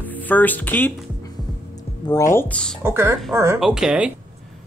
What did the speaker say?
First keep, Ralts. Okay, all right. Okay.